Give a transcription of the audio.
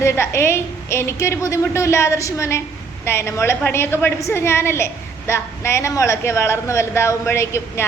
ഏയ്, എനിക്കൊരു ബുദ്ധിമുട്ടുമില്ല ആദർശ് മോനെ. നയനമോളെ പണിയൊക്കെ പഠിപ്പിച്ചത് ഞാനല്ലേ. ദാ നയനമോളൊക്കെ വളർന്ന് വലുതാവുമ്പോഴേക്കും.